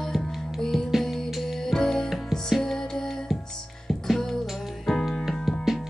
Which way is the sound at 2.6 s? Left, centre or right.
Centre.